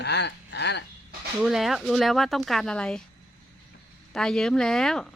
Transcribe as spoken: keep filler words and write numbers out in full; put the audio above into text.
รู้แล้ว รู้แล้วว่าต้องการอะไร ตาเยิ้มแล้ว